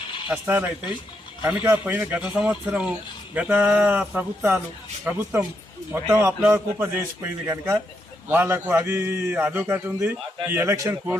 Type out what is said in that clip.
కష్టాలు అవుతాయి. కనుక పోయిన గత సంవత్సరం గత ప్రభుత్వం మొత్తం అప్లకూప చేసిపోయింది కనుక వాళ్లకు అదొకటి ఉంది. ఈ ఎలక్షన్ కోడ్.